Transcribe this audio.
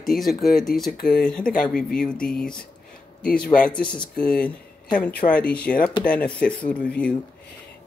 These are good. These are good. I think I reviewed these. These wraps. This is good. Haven't tried these yet. I put that in a Fit Food review.